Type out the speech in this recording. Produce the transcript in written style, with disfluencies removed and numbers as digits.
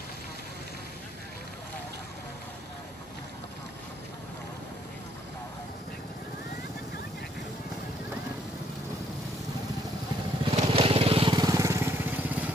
(no speech)